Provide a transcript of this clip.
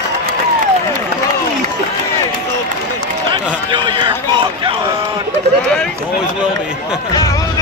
That's still your fault, Calhoun! Right? Always will be.